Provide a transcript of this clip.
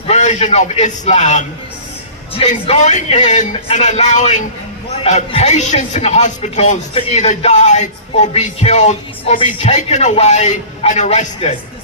Version of Islam in going in and allowing patients in hospitals to either die or be killed or be taken away and arrested.